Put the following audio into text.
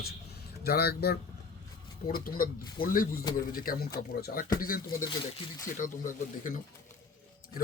যারা একবার পরে তোমরা পরলেই বুঝতে পারবে যে কেমন কাপড় আছে। আরেকটা ডিজাইন তোমাদেরকে দেখিয়ে দিচ্ছি, এটাও তোমরা একবার দেখে নাও।